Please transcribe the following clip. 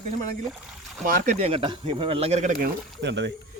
വേണമെങ്കിൽ മാർക്കറ്റ് ചെയ്യാൻ കേട്ടോ. ഇപ്പോൾ വെള്ളം കയറി കിടക്കുകയാണ്. ഇത് കണ്ടതേ.